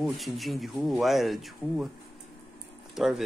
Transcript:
Tindim de rua, Aira de rua, Torve.